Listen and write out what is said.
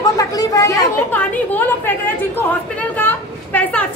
वो तकलीफ है। ये वो पानी वो लोग फेंक रहे हैं जिनको हॉस्पिटल का पैसा।